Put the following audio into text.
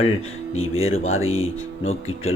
நீ வேறு பாதையை நோக்கிச் செல்.